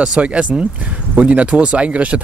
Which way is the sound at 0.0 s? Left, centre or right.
Right.